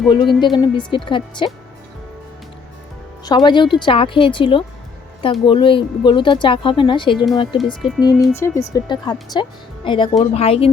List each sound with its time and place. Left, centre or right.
0.1 s speech: centre
3.2 s speech: centre
7.6 s speech: centre
8.4 s speech: centre